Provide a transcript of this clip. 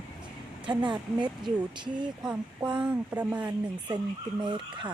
ขนาดเม็ดอยู่ที่ความกว้างประมาณ 1 เซนติเมตรค่ะ